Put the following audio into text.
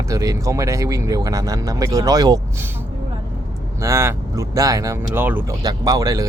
Terrain เขาไม่ได้ให้วิ่งเร็วขนาดนั้นนะ ไม่เกิน106 เอาไม่รู้แล้ว นะหลุดได้นะ มันล้อหลุดออกจากเบ้าได้เลย